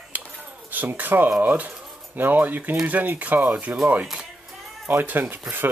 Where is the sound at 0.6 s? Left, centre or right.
Right.